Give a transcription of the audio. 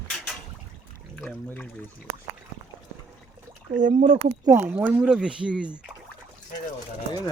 এমনি বেশি। এই মুড়ো খুব কম, ওই মুড়ো বেশি হয়েছে।